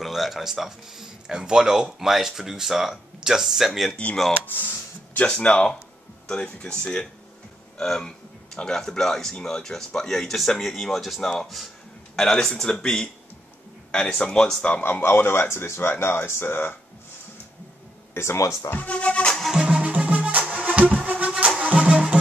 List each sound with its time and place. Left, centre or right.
0.0 s speech: centre
3.9 s speech: centre
4.5 s speech: left
5.4 s a man's voice: centre
14.8 s speech: left
18.1 s speech: left
18.8 s speech: left
19.5 s music: centre
20.1 s music: right